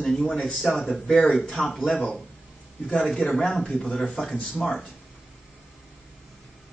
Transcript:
And you want to excel at the very top level, you've got to get around people that are fucking smart.